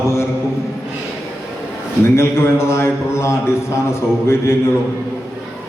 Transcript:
അധ്യാപകർക്കും നിങ്ങൾക്ക് വേണ്ടതായിട്ടുള്ള അടിസ്ഥാന സൗകര്യങ്ങളും.